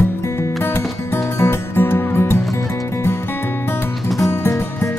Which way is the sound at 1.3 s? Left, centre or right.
Left.